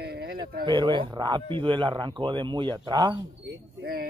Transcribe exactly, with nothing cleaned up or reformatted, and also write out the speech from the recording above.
Pero es rápido, él arrancó de muy atrás.